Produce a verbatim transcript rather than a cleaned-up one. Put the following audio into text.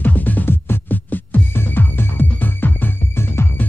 (no speech)